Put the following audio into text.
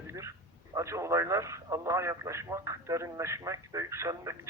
Acı olaylar Allah'a yaklaşmak, derinleşmek ve yükselmek.